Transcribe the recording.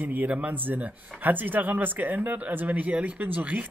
In jedermanns Sinne. Hat sich daran was geändert? Also wenn ich ehrlich bin, so richtig.